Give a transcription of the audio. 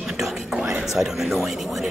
I'm talking quiet so I don't annoy anyone.